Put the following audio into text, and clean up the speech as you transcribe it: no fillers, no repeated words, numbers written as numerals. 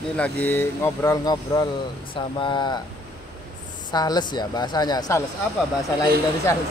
Ini lagi ngobrol-ngobrol sama sales ya bahasanya. Sales apa bahasa lain dari sales?